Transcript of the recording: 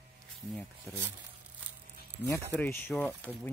Некоторые. Некоторые еще как бы.